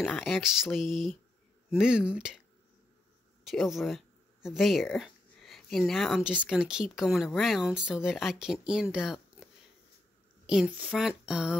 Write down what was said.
I actually moved to over there. And now I'm just going to keep going around so that I can end up in front of.